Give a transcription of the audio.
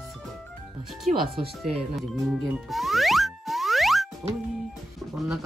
すごい。引きはそしてなんで人間っぽくて。おい、こんな。